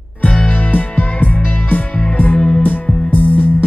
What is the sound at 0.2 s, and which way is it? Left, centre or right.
Music, left.